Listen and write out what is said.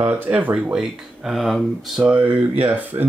Cards every week. So yeah, in